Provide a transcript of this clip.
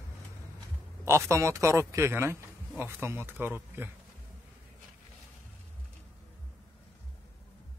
Avtomat korobka ekan, avtomat korobka.